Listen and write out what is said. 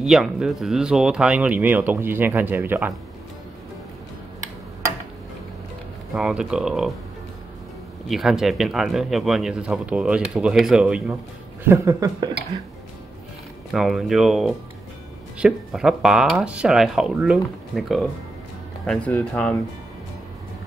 一样的，只是说它因为里面有东西，现在看起来比较暗。然后这个也看起来变暗了，要不然也是差不多的，而且涂个黑色而已嘛。那我们就先把它拔下来好了。但是它。